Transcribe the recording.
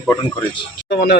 গঠন করেছি। মানে।